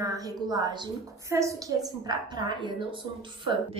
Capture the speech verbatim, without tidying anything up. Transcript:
Regulagem. Confesso que, assim, pra praia, não sou muito fã.